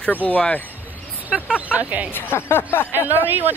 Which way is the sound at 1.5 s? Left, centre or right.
Right.